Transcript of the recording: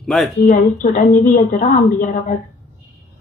Maal? Biyya jechuudha, inni biyya jira, an biyya Arabaa jira.